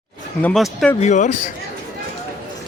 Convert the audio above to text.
Namaste viewers.